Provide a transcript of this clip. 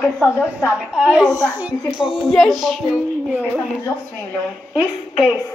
Porque só Deus sabe. E outra, e se for seu, esqueça dos seus filhos. Esqueça.